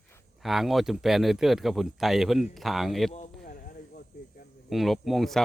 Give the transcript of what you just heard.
ถางอ้อจนแปลนเออเติดกับผุนไตเพิ่นถางเอ็ด มงลบมงเศร้า